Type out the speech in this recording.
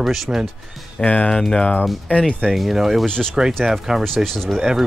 Refurbishment and anything, you know, it was just great to have conversations with everybody.